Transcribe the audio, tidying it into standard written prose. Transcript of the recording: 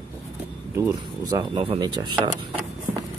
Duro, usar novamente a chave.